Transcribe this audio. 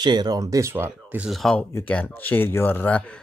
Share on this one. This is how you can share your